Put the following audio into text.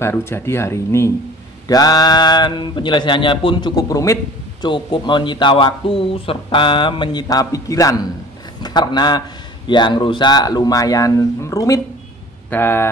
Baru jadi hari ini. Dan penyelesaiannya pun cukup rumit, cukup menyita waktu serta menyita pikiran karena yang rusak lumayan rumit.